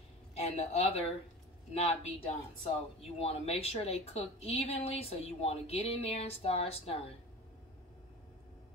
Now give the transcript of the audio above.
and the other not be done. So you want to make sure they cook evenly, so you want to get in there and start stirring.